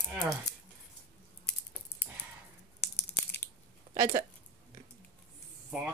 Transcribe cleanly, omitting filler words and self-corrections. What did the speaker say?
That's it. Fuck.